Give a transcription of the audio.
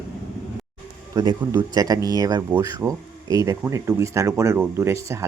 তো দেখুন দুধ চাটা নিয়ে এবার বসবো। এই দেখুন একটু বিছনার উপরে রোদ্দুর এসছে।